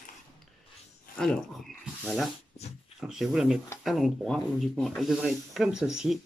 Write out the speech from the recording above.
Alors, voilà. Alors, je vais vous la mettre à l'endroit. Logiquement, elle devrait être comme ceci.